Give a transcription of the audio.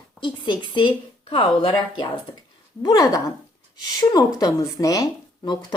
X eksi k olarak yazdık. Buradan şu noktamız ne? Nokta.